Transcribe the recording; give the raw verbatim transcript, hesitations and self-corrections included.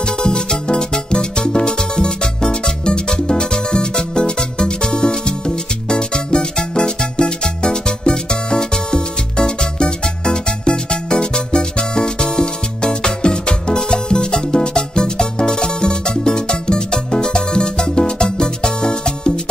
(no speech)